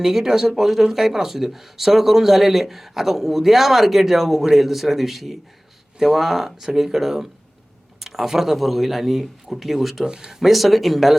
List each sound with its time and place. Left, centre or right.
0.0 s speech: centre
10.1 s speech: centre
10.4 s speech: centre